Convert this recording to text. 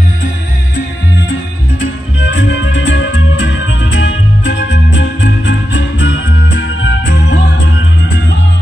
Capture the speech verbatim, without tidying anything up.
(no speech)